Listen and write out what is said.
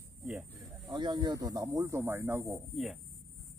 예. 악양에도 나물도 많이 나고. 예.